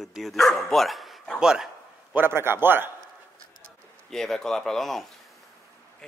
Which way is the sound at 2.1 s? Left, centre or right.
Right.